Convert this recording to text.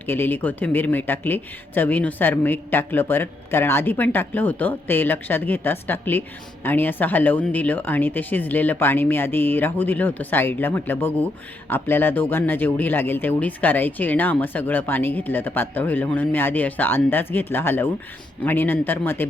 केलेली कोथिंबीर मी टाकली. चवीनुसार मीठ टाकलं परत, कारण आधी पण टाकलं होतं, ते लक्षात घेताच टाकली आणि असं हलवून दिलं. आणि ते शिजलेलं पाणी मी आधी राहू दिलं होतं साईडला. म्हटलं बघू, आपल्याला दोघांना जेवढी लागेल तेवढीच करायची आहे ना, मग सगळं पाणी घेतलं तर पातळ होईल, म्हणून मी आधी असा अंदाज घेतला हलवून आणि नंतर मग ते.